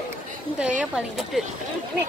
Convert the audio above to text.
Ini kayaknya paling gede. Ini.